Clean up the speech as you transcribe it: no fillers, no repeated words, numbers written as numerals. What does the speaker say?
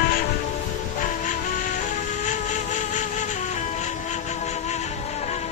(no speech)